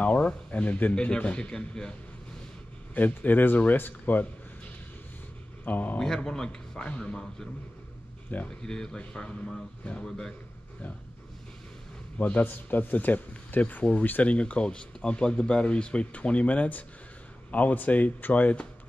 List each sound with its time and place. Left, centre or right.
0.0 s a sound: left
0.5 s speech: left
2.9 s speech: left
5.7 s speech: left
5.9 s speech: centre
8.3 s speech: left
8.6 s speech: centre
12.2 s speech: left